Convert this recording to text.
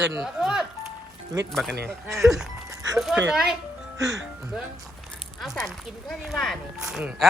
ขอโทษ มิดบักอันนี้ ขอโทษเลย เบิ่งเอาสั่นกินแค่นี้ว่านี่ อืม